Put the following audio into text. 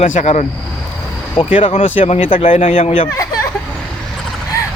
Lang siya karon. Okay ra kuno siya mangitag lain ang iyang uyab.